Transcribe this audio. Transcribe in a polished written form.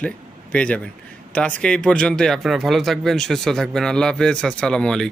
পেয়ে যাবেন। তো আজকে এই পর্যন্তই। আপনারা ভালো থাকবেন, সুস্থ থাকবেন। আল্লাহ হাফেজ। আসসালামু আলাইকুম।